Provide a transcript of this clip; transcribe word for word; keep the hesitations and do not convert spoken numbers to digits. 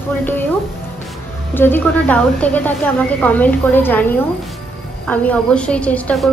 To you. যদি কোনো doubt থেকে থাকে, আমাকে কমেন্ট করে জানিও, আমি অবশ্যই চেষ্টা করব।